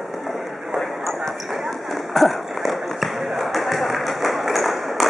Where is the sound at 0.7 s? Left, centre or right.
Centre.